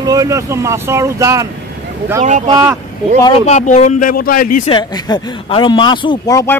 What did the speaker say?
লৈ লৈছো মাছৰ উজান। ওপৰৰ পৰা বৰুণ দেৱতাই দিছে আৰু মাছো ওপৰৰ পৰাই।